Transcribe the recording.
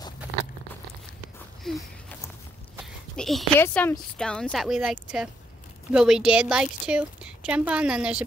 Here's some stones that we like to, well, we did like to jump on. Then there's a